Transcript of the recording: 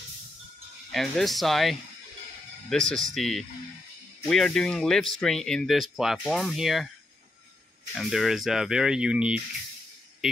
And this side, this is the, we are doing live stream in this platform here. And there is a very unique.